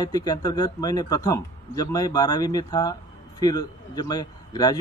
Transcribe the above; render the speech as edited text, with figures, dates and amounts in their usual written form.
के अंतर्गत मैंने प्रथम जब मैं 12वीं में था, फिर जब मैं ग्रेजुएट।